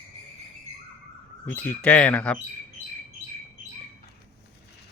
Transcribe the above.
วิธีแก้นะครับ